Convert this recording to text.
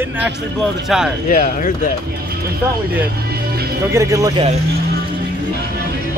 Didn't actually blow the tire. Yeah, I heard that. We thought we did. Go get a good look at it.